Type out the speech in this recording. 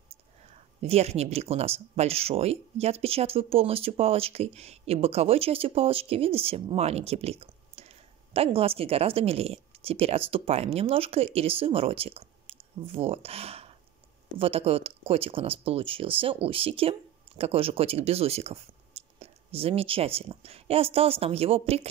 Верхний блик у нас большой, я отпечатываю полностью палочкой, и боковой частью палочки, видите, маленький блик. Так глазки гораздо милее. Теперь отступаем немножко и рисуем ротик. Вот. Вот такой вот котик у нас получился, усики. Какой же котик без усиков? Замечательно. И осталось нам его приклеить.